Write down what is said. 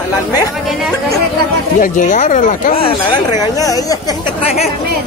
La almeja. Y al llegar a la casa. La gran regañada, ella que traje.